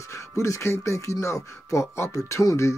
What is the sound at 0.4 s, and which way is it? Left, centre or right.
Speech, left.